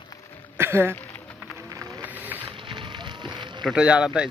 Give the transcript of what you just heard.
टोटो जा रहा था।